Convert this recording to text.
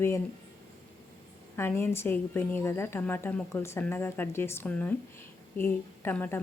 Onions వేగిపోయినాయి కదా, టమాటా ముక్కలు సన్నగా కట్ చేసుకున్నాం. ఈ టమాటా.